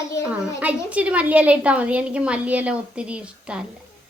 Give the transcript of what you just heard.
ആ, ഇച്ചിരി മല്ലിയില ഇട്ടാൽ മതി. എനിക്ക് മല്ലിയില ഒത്തിരി ഇഷ്ടമല്ല.